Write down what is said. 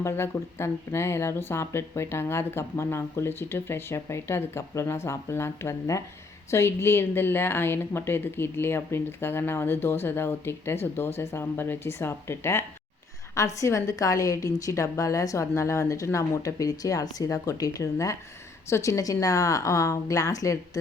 தான் கொடுத்து அனுப்புனேன். எல்லோரும் சாப்பிட்டுட்டு போயிட்டாங்க. அதுக்கப்புறமா நான் குளிச்சுட்டு ஃப்ரெஷ்ஷாக போயிட்டு அதுக்கப்புறம் நான் சாப்பிட்லான்ட்டு வந்தேன். ஸோ இட்லி இருந்தில்ல, எனக்கு மட்டும் எதுக்கு இட்லி அப்படின்றதுக்காக நான் வந்து தோசை தான் ஊற்றிக்கிட்டேன். ஸோ தோசை சாம்பார் வச்சு சாப்பிட்டுட்டேன். அரிசி வந்து காலி ஆகிட்டுருந்துச்சி டப்பாவில். ஸோ அதனால் வந்துட்டு நான் மூட்டை பிரித்து அரிசி தான் கொட்டிகிட்டு இருந்தேன். ஸோ சின்ன சின்ன கிளாஸில் எடுத்து.